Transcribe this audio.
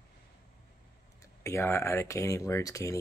Y'all, I can't even words can't.